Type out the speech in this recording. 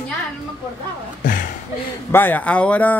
Ya, no me acordaba. Vaya, ahora.